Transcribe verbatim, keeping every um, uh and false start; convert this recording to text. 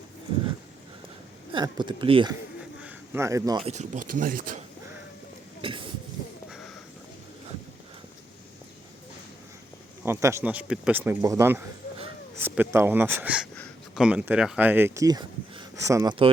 Е, потепліє. Навіть навіть роботу на літо. Он теж наш підписник Богдан спитав у нас в коментарях, а які санаторії.